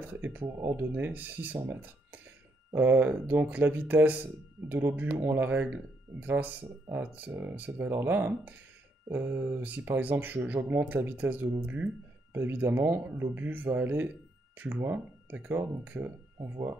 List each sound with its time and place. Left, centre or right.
0.1 s speech: right
0.6 s speech: right
0.9 s speech: right
2.7 s speech: right
16.3 s speech: right